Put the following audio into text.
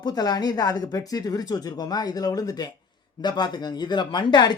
தலானி இந்த அதுக்கு பெட்ஷீட் விரித்து வச்சுருக்கோமா, இதில் விழுந்துட்டேன். இந்த பார்த்துக்கோங்க, இதில் மண்டை அடிச்சு.